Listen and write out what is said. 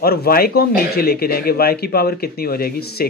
और y को हम नीचे लेके जाएंगे, y की पावर कितनी हो जाएगी 6।